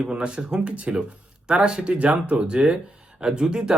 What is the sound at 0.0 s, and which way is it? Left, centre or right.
Speech, right.